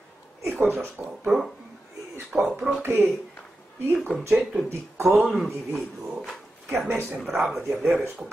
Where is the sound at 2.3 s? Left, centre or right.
Centre.